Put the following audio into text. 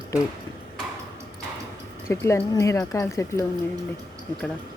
చెట్లు అన్ని రకాల చెట్లు ఉన్నాయండి ఇక్కడ.